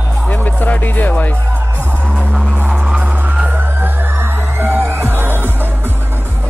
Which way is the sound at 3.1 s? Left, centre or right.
Right.